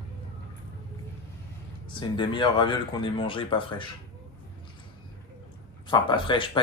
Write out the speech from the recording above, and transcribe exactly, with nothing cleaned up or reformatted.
C'est une des meilleures ravioles qu'on ait mangées pas fraîches. Enfin, pas fraîches, pas